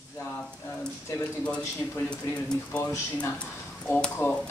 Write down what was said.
Za trebati godišnje poljoprivrednih površina oko